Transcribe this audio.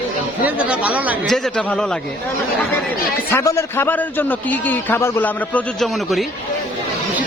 যে যেটা ভালো লাগে। যে যেটা ভালো লাগে। ছাগলের খাবারের জন্য কি কি খাবারগুলো আমরা প্রযোজ্য মনে করি?